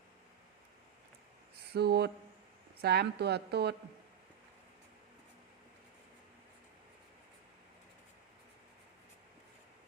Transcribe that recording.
สูตรสามตัวโต๊ด